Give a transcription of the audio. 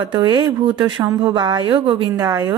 পতয়ে ভূত সম্ভবায় গোবিন্দায়।